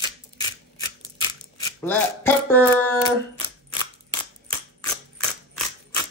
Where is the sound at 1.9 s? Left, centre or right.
Centre.